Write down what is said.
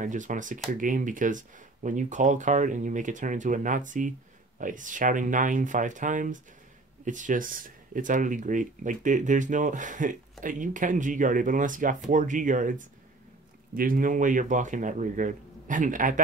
I just want a secure game because when you call a card and you make it turn into a Nazi by shouting 9 5 times, it's utterly great. Like, there's no, you can G-guard it, but unless you got 4 G-guards, there's no way you're blocking that rear guard. And at that